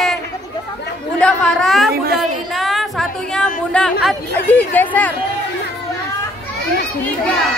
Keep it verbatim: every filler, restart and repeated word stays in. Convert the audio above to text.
Bunda Farah, Bunda Lina, satunya Bunda Adi geser.